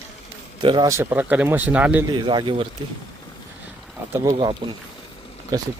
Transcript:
तर अशा प्रकारे मशीन आलेली आहे जागेवरती. आता बघू आपण कसे.